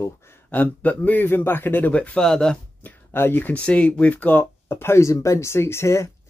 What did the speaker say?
But moving back a little bit further, you can see we've got opposing bench seats here.